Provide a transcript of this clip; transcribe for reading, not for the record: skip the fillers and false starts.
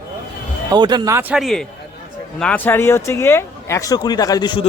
ওটা না ছাড়িয়ে হচ্ছে গিয়ে 120 টাকা যদি শুধু।